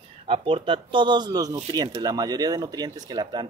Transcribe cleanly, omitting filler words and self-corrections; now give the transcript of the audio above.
Aporta todos los nutrientes, la mayoría de nutrientes que la planta